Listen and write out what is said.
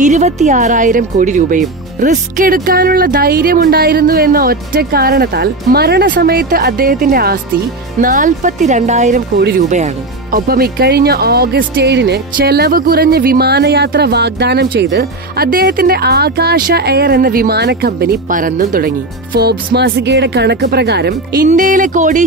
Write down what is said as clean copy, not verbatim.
26,000 കോടി രൂപയും. റിസ്ക് എടുക്കാനുള്ള ധൈര്യമുണ്ടായിരുന്നു എന്ന ഒറ്റ കാരണത്താൽ മരണസമയത്ത് അദ്ദേഹത്തിന്റെ ആസ്തി 42,000 കോടി രൂപയാണ്. ഒപ്പം ഇക്കഴിഞ്ഞ ഓഗസ്റ്റ് 7-ന് ചെലവ് കുറഞ്ഞ വിമാനയാത്ര വാഗ്ദാനം ചെയ്ത് അദ്ദേഹത്തിന്റെ ആകാശ എയർ എന്ന വിമാന കമ്പനി പറന്നും തുടങ്ങി. ഫോബ്സ് മാസികയുടെ കണക്ക് പ്രകാരം ഇന്ത്യയിലെ